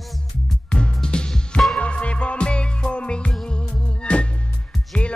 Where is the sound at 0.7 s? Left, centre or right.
Left.